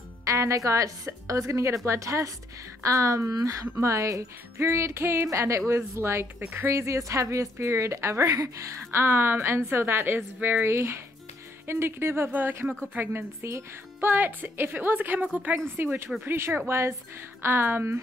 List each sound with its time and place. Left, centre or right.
0.2 s a woman's voice: right
8.3 s a woman's voice: right
8.9 s a woman's voice: right
10.7 s a woman's voice: right
13.4 s speech: right
14.0 s a woman's voice: right
16.3 s a woman's voice: right